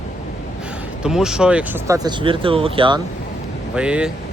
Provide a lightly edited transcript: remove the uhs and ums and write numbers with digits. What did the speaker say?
Тому що якщо статися, чи вірите ви в океан, ви.